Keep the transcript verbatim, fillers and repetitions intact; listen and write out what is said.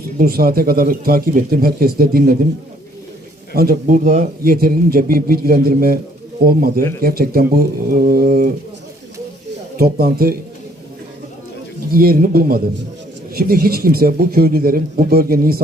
Bu saate kadar takip ettim. Herkes de dinledim. Ancak burada yeterince bir bilgilendirme olmadı. Gerçekten bu e, toplantı yerini bulmadı. Şimdi hiç kimse bu köylülerin, bu bölgenin insanların